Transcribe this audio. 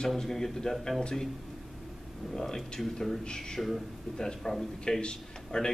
Someone's going to get the death penalty? We're about like two-thirds sure that that's probably the case. Our